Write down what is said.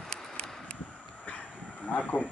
Nakon.